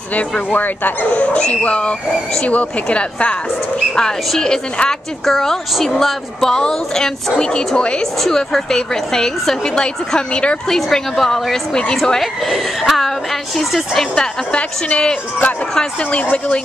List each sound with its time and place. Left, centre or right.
0.5 s speech: left
1.2 s speech: left
4.4 s a woman's voice: centre
8.2 s a woman's voice: centre
10.7 s a woman's voice: centre
14.1 s a woman's voice: centre